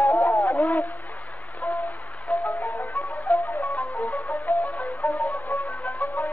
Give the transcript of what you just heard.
حميد.